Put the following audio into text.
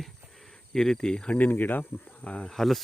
ಈ ರೀತಿ ಹಣ್ಣಿನ ಗಿಡ, ಹಲಸು.